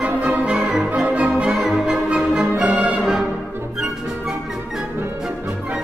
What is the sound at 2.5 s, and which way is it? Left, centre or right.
Music, centre.